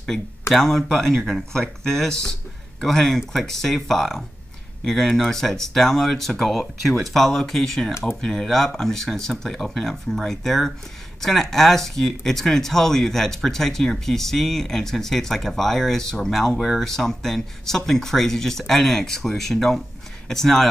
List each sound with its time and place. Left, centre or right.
0.5 s speech: centre